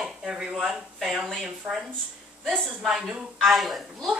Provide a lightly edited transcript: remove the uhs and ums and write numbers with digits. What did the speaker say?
Everyone, family and friends, this is my new island. Look.